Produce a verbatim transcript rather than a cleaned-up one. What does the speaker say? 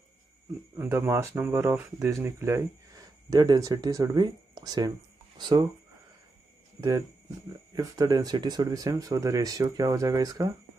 The mass number of these nuclei, their density should be same. So there if the density should be same, so the ratio क्या हो जाएगा इसका?